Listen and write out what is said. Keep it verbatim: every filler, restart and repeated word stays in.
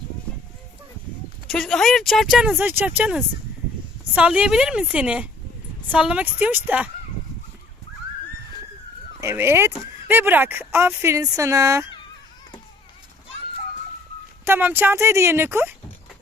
Çocuk, hayır çarpacaksınız, hayır çarpacaksınız. Sallayabilir mi seni? Sallamak istiyormuş da. Evet. Ve bırak. Aferin sana. Tamam, çantayı da yerine koy.